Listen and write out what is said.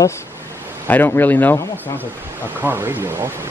I don't really know. It almost sounds like a car radio also.